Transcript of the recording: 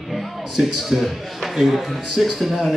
6 to 8, 6 to 9.